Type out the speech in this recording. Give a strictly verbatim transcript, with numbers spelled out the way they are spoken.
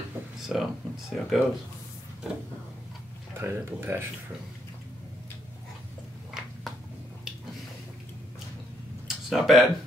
So let's see how it goes. Pineapple passion fruit. It's not bad.